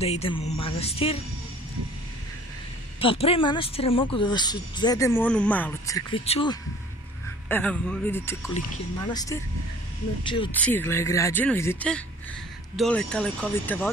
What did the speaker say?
Da idemo u manastir. Pa pre manastira mogu da vas odvedem u onu malu crkvicu. Evo, vidite koliki je manastir. Znači, od cigle je građen, vidite. Dole je ta lekovita voda.